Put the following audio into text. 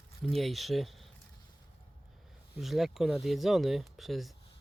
Mniejszy. Już lekko nadjedzony przez